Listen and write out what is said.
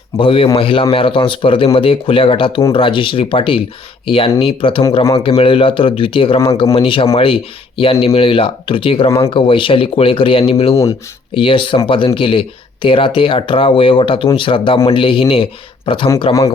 भव्य महिला मॅरेथॉन स्पर्धेमध्ये खुल्या गटातून राजश्री पाटील यांनी प्रथम क्रमांक मिळविला, तर द्वितीय क्रमांक मनीषा माळी यांनी मिळविला. तृतीय क्रमांक वैशाली कोळेकर यांनी मिळवून यश संपादन केले. 13 ते 18 वयोगटातून श्रद्धा मंडले हिने प्रथम क्रमांक.